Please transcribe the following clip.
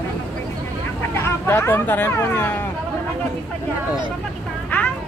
Jatuh ntar handphonenya.